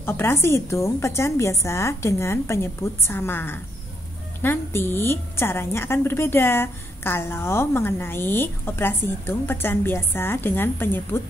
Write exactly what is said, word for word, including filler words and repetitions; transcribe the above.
Operasi hitung pecahan biasa dengan penyebut sama. Nanti caranya akan berbeda kalau mengenai operasi hitung pecahan biasa dengan penyebut.